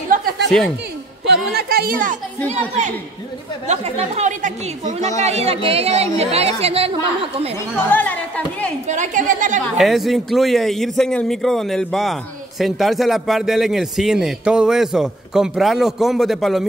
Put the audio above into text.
Los que estamos 100. Aquí, por una caída. Mira, pues, los que estamos ahorita aquí, por una caída que ella me pague $100 nos vamos a comer. $5 también. Pero hay que venderle. Eso incluye irse en el micro donde él va, sentarse a la par de él en el cine, todo eso, comprar los combos de palomitas.